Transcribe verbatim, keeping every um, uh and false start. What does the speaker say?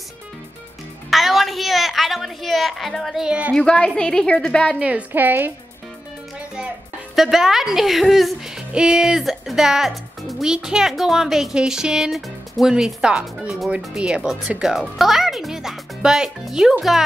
I don't want to hear it. I don't want to hear it. I don't want to hear it. You guys need to hear the bad news, okay? What is it? The bad news is that we can't go on vacation when we thought we would be able to go. Oh, I already knew that. But you guys